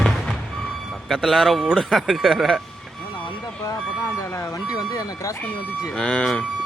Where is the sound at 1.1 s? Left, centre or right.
Centre.